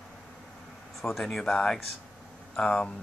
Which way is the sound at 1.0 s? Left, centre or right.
Centre.